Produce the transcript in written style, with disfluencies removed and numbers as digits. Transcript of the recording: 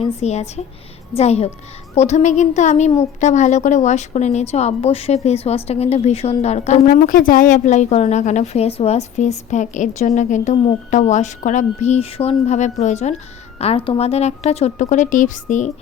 C আছে। যাই হোক, প্রথমে কিন্তু আমি মুখটা ভালো করে ওয়াশ করে নিয়েছি। অবশ্যই ফেস ওয়াশটা কিন্তু ভীষণ দরকার। তোমরা মুখে যাই অ্যাপ্লাই করো না কেন, face wash, face pack এর জন্য কিন্তু মুখটা ওয়াশ করা ভীষণভাবে প্রয়োজন। আর তোমাদের একটা ছোট্ট করে টিপস দিই।